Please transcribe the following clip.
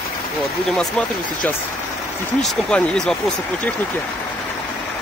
Вот, будем осматривать сейчас. В техническом плане есть вопросы по технике.